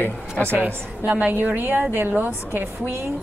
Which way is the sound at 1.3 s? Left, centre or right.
Right.